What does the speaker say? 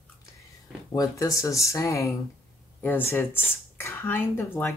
What this is saying is it's kind of like